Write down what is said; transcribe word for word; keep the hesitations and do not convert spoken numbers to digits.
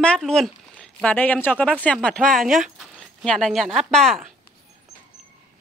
Mát luôn. Và đây em cho các bác xem mặt hoa nhé. Nhạn này nhạn áp ba.